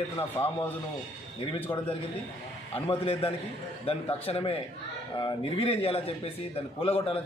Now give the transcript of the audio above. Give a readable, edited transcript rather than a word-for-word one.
ఎత్తున ఫామ్ హౌస్ను నిర్మించుకోవడం జరిగింది. అనుమతి లేదు దానికి. దాన్ని తక్షణమే నిర్వీర్యం చేయాలని చెప్పేసి దాన్ని కూలగొట్టాలని.